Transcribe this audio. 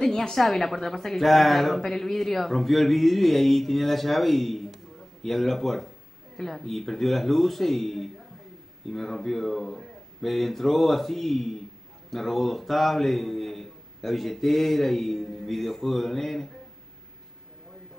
Tenía llave la puerta, lo que pasa es que Claro. al romper el vidrio. Rompió el vidrio y ahí tenía la llave y abrió la puerta. Claro. Y prendió las luces y me rompió. Me entró así y me robó dos tablets, la billetera y el videojuego del nene.